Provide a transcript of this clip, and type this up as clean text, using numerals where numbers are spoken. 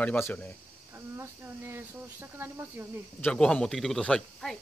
なりますよね。食べますよね。そうしたくなりますよね。じゃあご飯持ってきてください。はい。